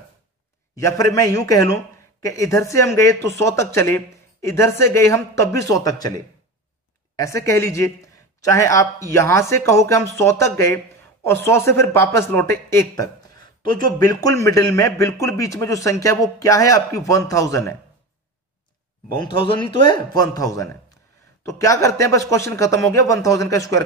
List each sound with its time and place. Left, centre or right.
0.7 s a man's voice: centre
19.4 s speech: left